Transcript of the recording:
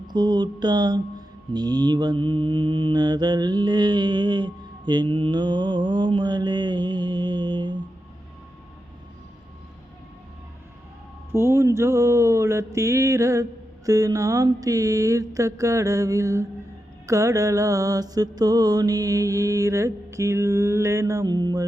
കൂട്ടാൻ നീ വന്നതല്ലേ എന്നോമലേ. പൂഞ്ചോല തീരത്ത് നാം തീർത്ത കടവിൽ കടലാസ് തോണി ഇറക്കില്ലേ നമ്മൾ.